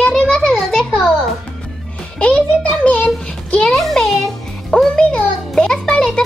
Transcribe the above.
Arriba se los dejo. Y si también quieren ver un video de las paletas.